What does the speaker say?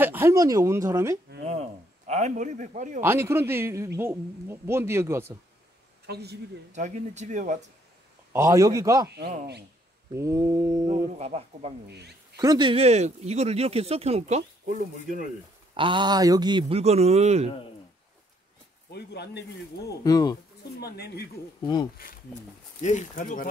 할머니가 온 사람이? 어. 아이, 머리 백발이요. 아니, 그런데 뭔데 여기 왔어? 자기 집이래. 자기네 집에 왔. 아, 여기가? 어. 오. 너 가봐, 꼬방 여기. 그런데 왜 이거를 이렇게 썩혀 놓을까? 걸로 물건을. 아, 여기 물건을. 어. 얼굴 안 내밀고 어. 손만 내밀고. 어. 얘 가져가라.